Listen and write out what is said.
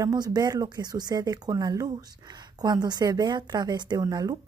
Podemos ver lo que sucede con la luz cuando se ve a través de una lupa.